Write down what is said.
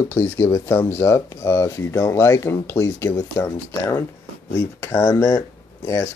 Please give a thumbs up. If you don't like them, please give a thumbs down. Leave a comment. Ask.